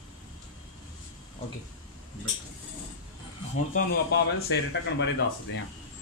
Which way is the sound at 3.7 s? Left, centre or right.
Left.